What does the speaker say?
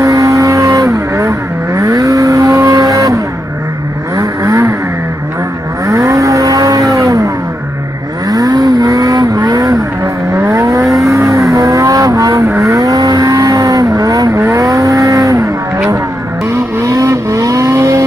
(no speech)